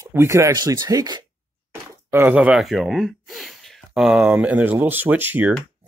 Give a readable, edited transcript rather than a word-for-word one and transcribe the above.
We could actually take the vacuum, and there's a little switch here.